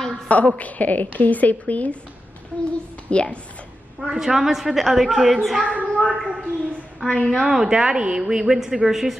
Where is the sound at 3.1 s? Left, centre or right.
Left.